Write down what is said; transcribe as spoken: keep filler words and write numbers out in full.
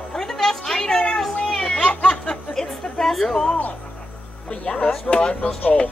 We're the best cheaters. It's the best ball. Well, yeah. Best drive, first hole.